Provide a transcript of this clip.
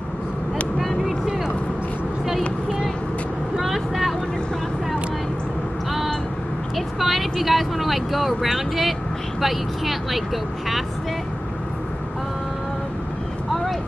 That's boundary 2. So you can't cross that one or cross that one. It's fine if you guys want to like go around it, but you can't like go past it. All right.